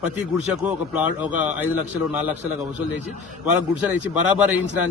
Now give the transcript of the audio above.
ప్రతి గుడిసెకు ఒక ప్లాట్ ఒక 5 లక్షలు 4 లక్షలుగా వసూలు చేసి వాళ్ళ గుడిసెలు వేసి బరాబర్ వేయించిన.